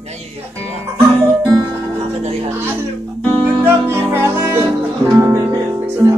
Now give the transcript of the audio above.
Nyanyi. Apa dari hati. Dendam.